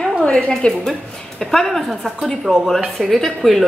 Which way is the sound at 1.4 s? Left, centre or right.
Centre.